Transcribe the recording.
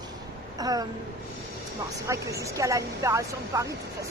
Bon, c'est vrai que jusqu'à la libération de Paris, de toute façon,